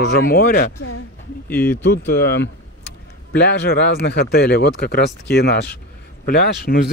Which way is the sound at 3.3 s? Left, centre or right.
Left.